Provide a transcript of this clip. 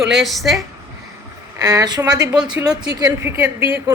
চলে এসছে। সোমাদি বলছিল চিকেন ফিকেন দিয়ে।